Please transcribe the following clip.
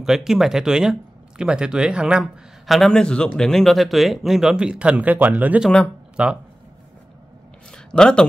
Cái kim bài thái tuế nhé, kim bài thái tuế hàng năm nên sử dụng để nghênh đón thái tuế, nghênh đón vị thần cai quản lớn nhất trong năm. Đó. Đó là tổng.